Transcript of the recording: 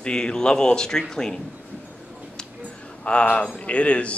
The level of street cleaning. It is.